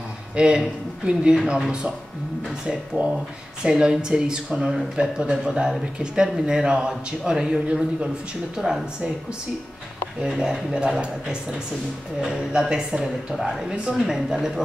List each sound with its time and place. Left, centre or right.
0.4 s speech: centre
3.0 s speech: right
3.6 s speech: centre
10.2 s speech: centre